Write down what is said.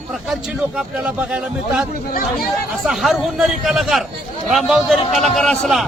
प्रकारची लोक आपल्याला बघायला मिळतात आणि असा हर हुन्नरी कलाकार रामभाऊ जरी कलाकार असला.